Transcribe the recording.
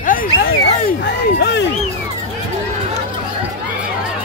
Hey, hey, hey, hey!